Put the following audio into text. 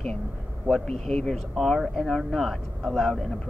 What behaviors are and are not allowed in a